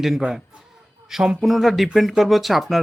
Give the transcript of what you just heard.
করেন। সম্পূর্ণটা ডিপেন্ড করবে হচ্ছে আপনার।